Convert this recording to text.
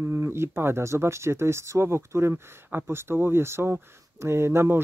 i pada. Zobaczcie, to jest słowo, którym apostołowie są na morzu.